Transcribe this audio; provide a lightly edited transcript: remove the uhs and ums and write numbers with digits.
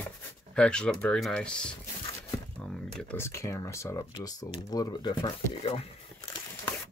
Packaged up very nice. Let me get this camera set up just a little bit different. There you go.